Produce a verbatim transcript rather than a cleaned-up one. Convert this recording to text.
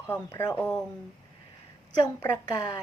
ของพระองค์ จงประกาศ